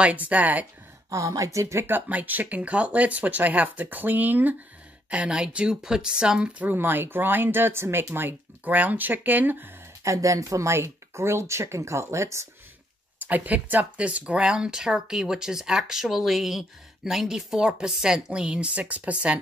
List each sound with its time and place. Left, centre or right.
0.0 s speech: right
1.1 s speech: right
1.9 s speech: right
5.1 s speech: centre
6.6 s speech: right
8.1 s speech: right
10.0 s speech: right
13.2 s speech: right